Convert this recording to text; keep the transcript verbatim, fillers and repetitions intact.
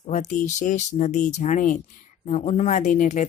વતી શેષ નદી જાણે. ઉન્માદિની એટલે.